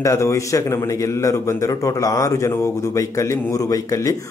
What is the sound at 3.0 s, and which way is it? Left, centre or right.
Speech, left.